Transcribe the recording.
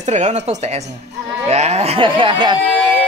Este regalo no es para ustedes.